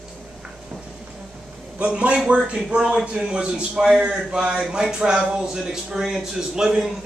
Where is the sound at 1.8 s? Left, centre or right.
Right.